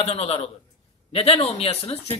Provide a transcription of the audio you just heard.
Maradona'lar olur. Neden olmayasınız? Çünkü